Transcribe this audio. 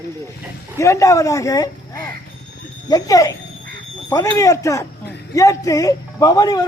இரண்டாவதாக எங்கே பதவியேற்றார்? ஏற்று பவனி.